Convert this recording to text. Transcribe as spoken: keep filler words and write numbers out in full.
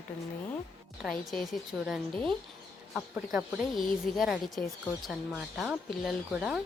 ఉంటుంది. ట్రై చేసి చూడండి. అప్పటికప్పుడే ఈజీగా రెడీ చేసుకోవచ్చు అన్నమాట. పిల్లలు కూడా.